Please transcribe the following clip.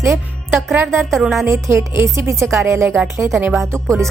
तक्रारदार तरुणाने थेट एसीबीचे कार्यालय गाठले. त्याने वाहतूक पोलीस.